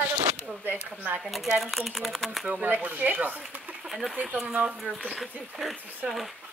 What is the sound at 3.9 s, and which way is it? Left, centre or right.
Speech, centre.